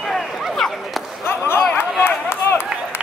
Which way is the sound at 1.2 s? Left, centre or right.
Left.